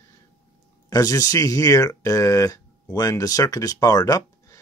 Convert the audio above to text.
As you see here, when the circuit is powered up,